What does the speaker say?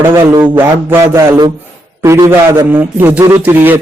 గొడవలు, వాగ్వాదాలు, పిడివాదము, ఎదురు తిరిగే.